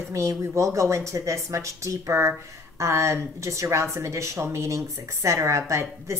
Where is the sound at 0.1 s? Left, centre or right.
Right.